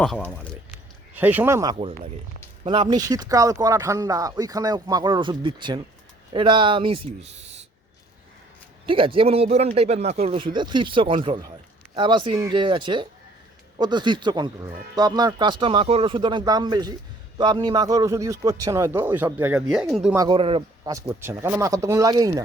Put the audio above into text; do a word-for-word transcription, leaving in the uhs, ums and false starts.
হাওয়া মারবে, সেই সময় মাকড় লাগে। মানে আপনি শীতকাল কড়া ঠান্ডা, ওইখানে মাকড়ের ওষুধ দিচ্ছেন, এটা মিস ইউজ, ঠিক আছে। যেমন ওবেরন টাইপের মাকড়ের ওষুধে থ্রিপসও কন্ট্রোল হয়, অ্যাবাসিন যে আছে ওতে থ্রিপসও কন্ট্রোল হয়। তো আপনার কাজটা মাকড়ের ওষুধ অনেক দাম বেশি, তো আপনি মাকড়ের ওষুধ ইউজ করছেন হয়তো ওই সব জায়গা দিয়ে, কিন্তু মাকড়ের কাজ করছে না, কারণ মাকড় তো কোনো লাগেই না।